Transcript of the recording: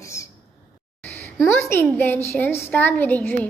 Most inventions start with a dream.